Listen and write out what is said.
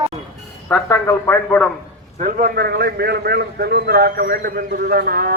சட்டங்கள் பயன்படும். செல்வந்தர்களை மேலும் மேலும் செல்வந்தராக்க வேண்டும் என்பதுதான்.